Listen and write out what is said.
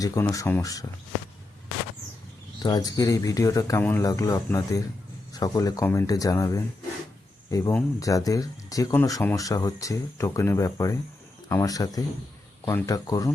যে কোনো সমস্যা। তো আজকের এই ভিডিওটা কেমন লাগলো আপনাদের সকলে কমেন্টে জানাবেন, এবং যাদের যে কোনো সমস্যা হচ্ছে টোকেনের ব্যাপারে আমার সাথে কন্ট্যাক্ট করুন।